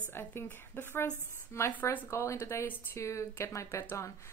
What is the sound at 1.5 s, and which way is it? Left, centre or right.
Speech, left.